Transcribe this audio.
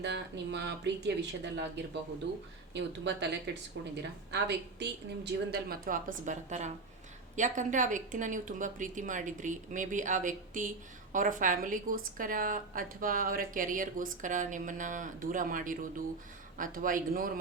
ನಿಮ್ಮ ಪ್ರೀತಿಯ ವಿಷಯದಲ್ಲಾಗಿರಬಹುದು, ನೀವು ತುಂಬ ತಲೆ ಕೆಡಿಸ್ಕೊಂಡಿದ್ದೀರಾ. ಆ ವ್ಯಕ್ತಿ ನಿಮ್ಮ ಜೀವನದಲ್ಲಿ ಮತ್ತೆ ವಾಪಸ್ ಬರ್ತಾರಾ? ಯಾಕಂದರೆ ಆ ವ್ಯಕ್ತಿನ ನೀವು ತುಂಬ ಪ್ರೀತಿ ಮಾಡಿದ್ರಿ. ಮೇ ಬಿ ಆ ವ್ಯಕ್ತಿ ಅವರ ಫ್ಯಾಮಿಲಿಗೋಸ್ಕರ ಅಥವಾ ಅವರ ಕೆರಿಯರ್ಗೋಸ್ಕರ ನಿಮ್ಮನ್ನು ದೂರ ಮಾಡಿರೋದು ಅಥವಾ ಇಗ್ನೋರ್.